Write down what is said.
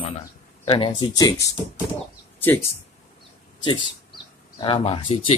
Mana? Keren ya, si Chicks. Chicks. Chicks. Rama, si Chicks.